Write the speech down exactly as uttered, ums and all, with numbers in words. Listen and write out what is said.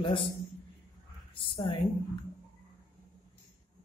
Plus sine.